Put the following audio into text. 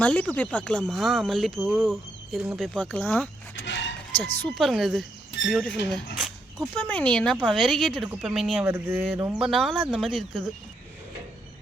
மல்லிப்பூ போய் பார்க்கலாமா? மல்லிப்பூ இருங்க போய் பார்க்கலாம். சூப்பருங்க, இது பியூட்டிஃபுல்லுங்க. குப்பைமேனி என்னப்பா வெரிகேட்டட் குப்பைமேனியாக வருது. ரொம்ப நாளாக அந்த மாதிரி இருக்குது.